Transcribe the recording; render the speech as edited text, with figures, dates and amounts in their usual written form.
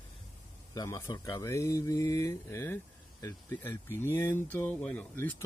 La mazorca baby, ¿eh? El pimiento, bueno, listo.